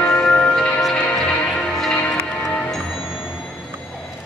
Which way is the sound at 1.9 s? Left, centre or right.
Left.